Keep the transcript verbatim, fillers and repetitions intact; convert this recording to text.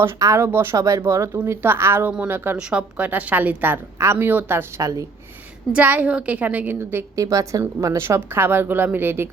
আরও সবাই বড়, উনি তো আরও মনে করেন সব কয়টা শালি তার, আমিও তার শালি। যাই হোক, এখানে কিন্তু দেখতেই পাচ্ছেন মানে সব খাবারগুলো আমি রেডি।